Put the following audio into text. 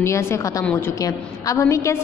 दुनिया से ख़त्म हो चुके हैं। अब हमें कैसे